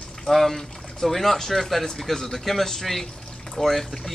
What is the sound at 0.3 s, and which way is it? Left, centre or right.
Speech, centre.